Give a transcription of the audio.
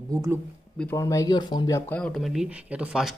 Boot loop भी problem आएगी और फ़ोन भी आपका ऑटोमेटिकली या तो फास्ट।